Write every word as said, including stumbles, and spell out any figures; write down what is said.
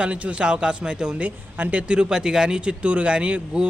చూసే అవకాశం అయితే ఉంది. అంటే తిరుపతి కానీ, చిత్తూరు కానీ, గూ.